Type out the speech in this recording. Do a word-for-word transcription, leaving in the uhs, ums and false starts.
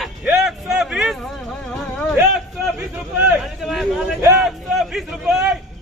एक सौ बीस, एक सौ बीस रुपए, एक सौ बीस रुपए।